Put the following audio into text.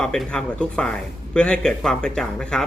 ความเป็นธรรมกับทุกฝ่าย เพื่อให้เกิดความกระจ่างนะครับ